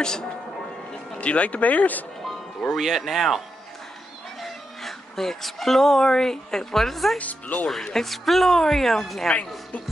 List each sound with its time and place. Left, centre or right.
0.0 s speech: centre
1.1 s speech: left
2.6 s speech: centre
7.2 s speech: left
7.6 s speech: centre